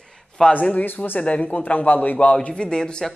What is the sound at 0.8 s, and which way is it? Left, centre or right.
Speech, left.